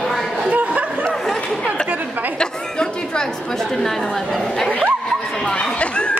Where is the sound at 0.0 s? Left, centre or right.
Centre.